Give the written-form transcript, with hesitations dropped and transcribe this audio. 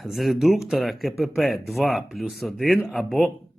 З редуктора КПП 2 плюс 1 або